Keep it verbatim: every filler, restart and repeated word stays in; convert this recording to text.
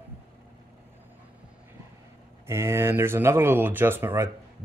And there's another little adjustment right